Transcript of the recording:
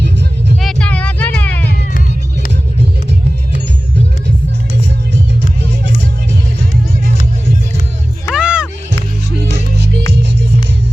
ए, टाळी वाजवा ना. हा.